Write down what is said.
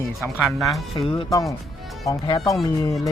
สำคัญนะ ซื้อต้องของแท้ต้องมี